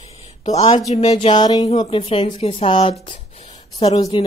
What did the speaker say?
तो आज मैं जा रही हूँ अपने फ्रेंड्स के साथ सरोजनी।